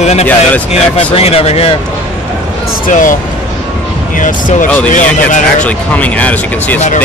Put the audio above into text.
Then if I, you know, if I bring it over here, it's still, you know, it still looks real. The Nyan Cat's actually coming at us. You can see its